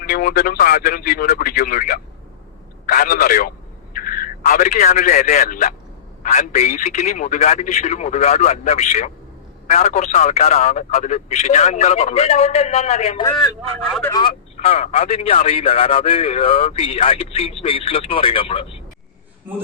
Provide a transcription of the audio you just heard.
ഉണ്ണിമുകുന്ദനും സാജനും ജീനുവിനെ പിടിക്കൊന്നുമില്ല. കാരണം എന്താ അറിയോ, അവർക്ക് ഞാനൊരു എരയല്ല. ആൻഡ് ബേസിക്കലി മുതുകാടിന്റെ ഇഷ്യൂലും മുതുകാടും അല്ല വിഷയം, വേറെ കുറച്ച് ആൾക്കാരാണ് അതിൽ വിഷയം. ഞാൻ ഇന്നലെ പറഞ്ഞു. ഡൗട്ട് എന്താണെന്നറിയാമോ? അതെനിക്ക് അറിയില്ല. കാരണം അത് it seems baseless എന്ന് പറയും നമ്മള്.